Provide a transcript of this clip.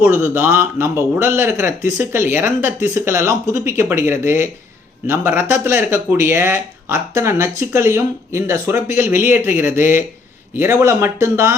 பொழுதுதான் நம்ம உடலில் இருக்கிற திசுக்கள், இறந்த திசுக்கள் எல்லாம் புதுப்பிக்கப்படுகிறது. நம்ம ரத்தத்தில் இருக்கக்கூடிய அத்தனை நச்சுக்களையும் இந்த சுரப்பிகள் வெளியேற்றுகிறது. இரவில் மட்டும்தான்.